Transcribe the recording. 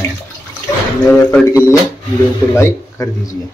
मेरे एफर्ट के लिए वीडियो को लाइक कर दीजिए।